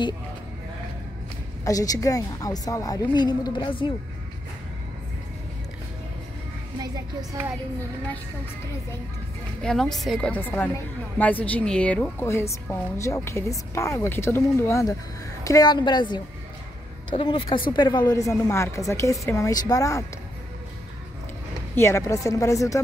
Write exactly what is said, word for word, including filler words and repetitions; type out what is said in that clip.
A gente ganha ao salário mínimo do Brasil. Mas aqui o salário mínimo acho que é uns trezentos. Eu não sei quanto é o salário, mas o dinheiro corresponde ao que eles pagam. Aqui todo mundo anda, que nem lá no Brasil. Todo mundo fica super valorizando marcas. Aqui é extremamente barato. E era pra ser no Brasil também.